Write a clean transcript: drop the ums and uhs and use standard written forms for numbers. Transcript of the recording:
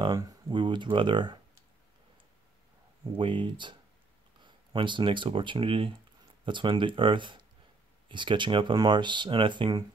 We would rather wait. When's the next opportunity? That's when the Earth is catching up on Mars, and I think